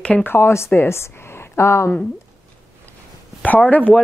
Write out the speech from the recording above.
Can cause this. Part of what